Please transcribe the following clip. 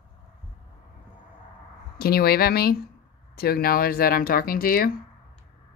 Can you wave at me to acknowledge that I'm talking to you?